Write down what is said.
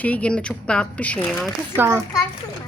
Şeyi gene çok dağıtmışsın ya. Çok dağ. Kalsın mı?